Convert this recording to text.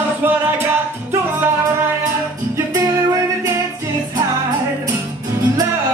What I got, don't stop right. You feel it when the dance gets high. Love.